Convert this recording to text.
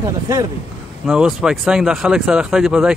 خیر دی. نو اوس پاکستان کې دا خلک سره اخته دي په ځای.